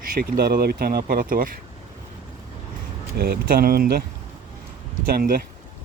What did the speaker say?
Şu şekilde arada bir tane aparatı var. Bir tane önde, bir tane de.